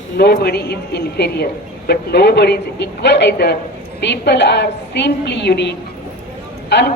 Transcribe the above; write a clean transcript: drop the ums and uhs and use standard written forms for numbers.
Nobody is inferior, but nobody is equal either. People are simply unique.